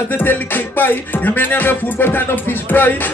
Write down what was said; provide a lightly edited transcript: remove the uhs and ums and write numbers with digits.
They tell the quick buy. You may never food, but I no fish fry.